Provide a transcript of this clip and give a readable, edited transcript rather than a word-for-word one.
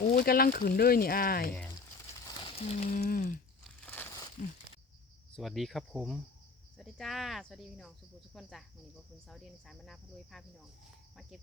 อ้ยกำลังขืนเลยนี่อ้าย แม่น อืม สวัสดีครับผม สวัสดีจ้า สวัสดีพี่น้องสุภูทุกคนจ้ะวันนี้บคุณเสาเดียนสารบรรณาพะลุยพาพี่น้องมาเก็บ